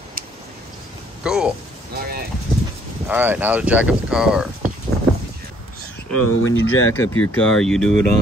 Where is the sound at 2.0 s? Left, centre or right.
Right.